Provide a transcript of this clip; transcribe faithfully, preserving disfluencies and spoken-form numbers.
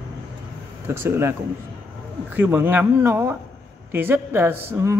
Thực sự là cũng khi mà ngắm nó thì rất là.